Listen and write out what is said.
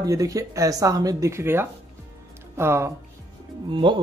ये देखिए ऐसा हमें दिख गया।